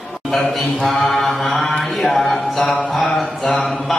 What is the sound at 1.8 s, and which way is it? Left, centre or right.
Music, centre.